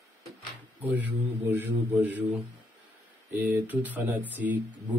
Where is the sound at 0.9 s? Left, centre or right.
Right.